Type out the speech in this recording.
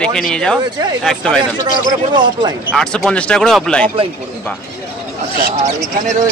দেখে নিয়ে যাও। একদম একদম। 800 টাকা করে পড়বে অফলাইন। 850 টাকা করে অফলাইন। Offline পড়বে। বাহ। আচ্ছা, আর এখানে রয়েছে।